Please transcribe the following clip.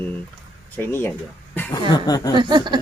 ใช้หนี้อย่างเดียว ค่ะ